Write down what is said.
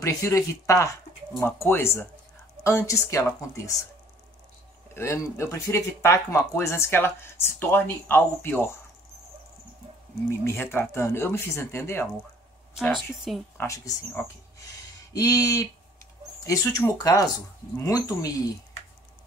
Prefiro evitar uma coisa antes que ela aconteça. Eu prefiro evitar que uma coisa antes que ela se torne algo pior. Me retratando. Eu me fiz entender, amor? Você acha? Acho Que sim. Acho que sim, ok. E esse último caso muito me